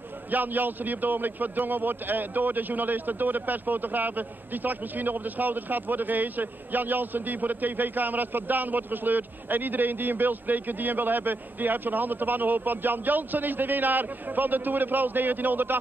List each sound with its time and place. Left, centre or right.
0.3 s a man's voice: right